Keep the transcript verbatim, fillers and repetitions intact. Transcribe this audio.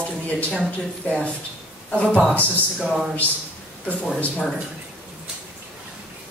In the attempted theft of a box of cigars before his murder.